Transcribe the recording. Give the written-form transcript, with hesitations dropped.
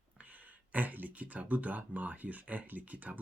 Ehli kitabı da mahir, ehli kitabı.